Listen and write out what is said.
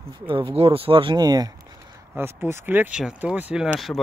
В гору сложнее, а спуск легче, то сильно ошибаетесь.